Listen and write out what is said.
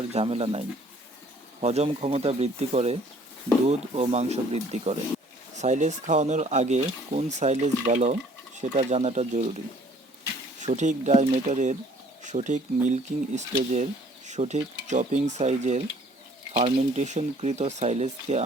ঝামেলা নাই। হজম ক্ষমতা বৃদ্ধি করে, দুধ ও মাংস বৃদ্ধি করে। সাইলেজ খাওয়ানোর আগে কোন সাইলেজ ভালো সেটা জানাটা জরুরি। সঠিক ডায়ামিটারের, সঠিক মিল্কিং স্টেজের, সঠিক চপিং সাইজের ফার্মেন্টেশনকৃত সাইলেজকে।